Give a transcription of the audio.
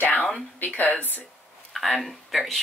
Down because I'm very